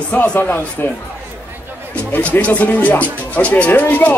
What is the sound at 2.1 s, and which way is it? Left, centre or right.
Speech, left.